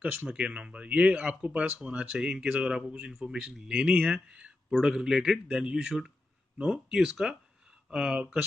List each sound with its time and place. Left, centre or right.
0.3 s a man's voice: centre